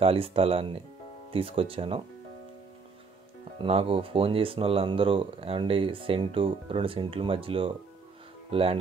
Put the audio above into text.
ఖాళీ స్థలాన్ని తీసుకొచ్చాను. నాకు ఫోన్ చేసిన వాళ్ళందరూ ఏమండి సెంటు 2 సెంట్ల మధ్యలో ల్యాండ్.